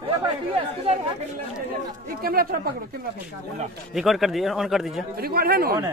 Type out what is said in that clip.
Camera थोड़ा पकड़ो, camera पकड़ो। रिकॉर्ड कर दीजिए, ऑन कर दीजिए। रिकॉर्ड है ना?